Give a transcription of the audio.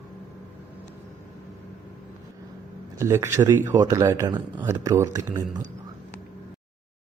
Luxury ഹോട്ടലായിട്ടാണ് അത് പ്രവർത്തിക്കുന്നത് ഇന്ന്.